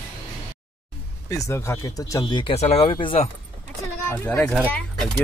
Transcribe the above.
Pizza खा के तो चल दिए। कैसा लगा अभी पिज़्ज़ा? अच्छा लगा। आज जा रहे घर।